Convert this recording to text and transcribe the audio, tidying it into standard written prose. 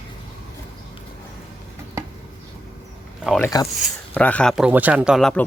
เอาเลยครับ ราคาโปรโมชั่นต้อนรับลม